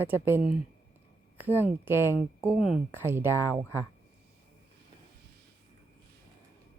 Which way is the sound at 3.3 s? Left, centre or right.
Centre.